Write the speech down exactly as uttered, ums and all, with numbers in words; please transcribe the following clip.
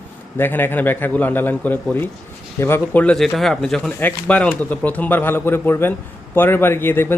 দেখেন, এখানে ব্যাখ্যাগুলো আন্ডারলাইন করে পড়ি। এভাবে করলে যেটা হয়, আপনি যখন একবার অন্তত প্রথমবার ভালো করে পড়বেন, পরের বার গিয়ে দেখবেন।